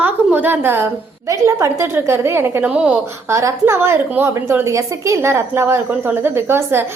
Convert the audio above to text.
பார்க்கும்போது அந்த பெட்ல படுத்துட்டு இருக்கிறது எனக்கு என்னமோ ரத்னாவா இருக்குமோ அப்படின்னு தோணுது. எசக்கி இல்லைன்னா ரத்னாவா இருக்கும்னு தோணுது. Because